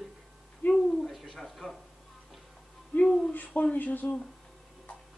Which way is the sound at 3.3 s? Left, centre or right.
Left.